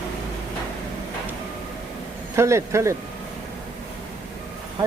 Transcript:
Toilet, toilet.